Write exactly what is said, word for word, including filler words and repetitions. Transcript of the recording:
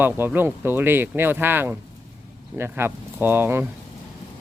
ร้อมกับลงตัวเลขแนวทาง นะครับของ